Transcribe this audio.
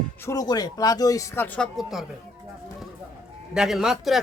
শুরু করে palazzo, skirt সব করতে পারবেন। দেখেন মাত্র।